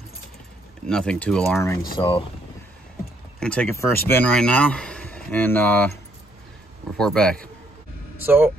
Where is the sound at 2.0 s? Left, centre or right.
Centre.